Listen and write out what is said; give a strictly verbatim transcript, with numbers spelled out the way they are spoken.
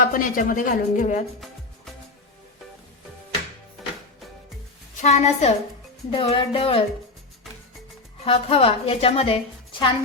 आपण याच्यामध्ये घालून घेऊयात. छान असं ढवळत ढवळत हा खवा याच्यामध्ये छान.